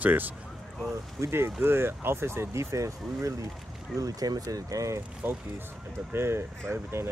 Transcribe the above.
Well, we did good, offense and defense. We really, really came into this game focused and prepared for everything.